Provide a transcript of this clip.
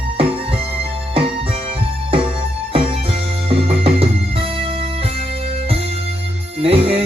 ငယ်ငယ်